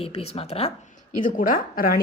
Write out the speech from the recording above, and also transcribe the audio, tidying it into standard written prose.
ಈ ಪೀಸ್ ಮಾತ್ರ. ಇದು ಕೂಡ ರಾಣಿ.